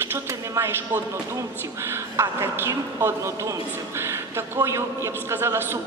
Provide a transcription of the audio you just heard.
Якщо ти не маєш однодумців, а таким однодумцем, такою, я б сказала,